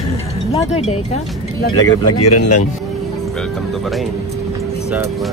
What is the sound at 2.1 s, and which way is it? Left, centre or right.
Speech, left.